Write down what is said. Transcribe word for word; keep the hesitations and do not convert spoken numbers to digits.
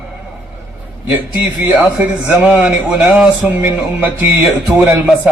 യഅ്തി ഫീ ആഖിരി സമാനി ഉനാസും മിൻ ഉമ്മത്തി യഅ്തൂനൽ.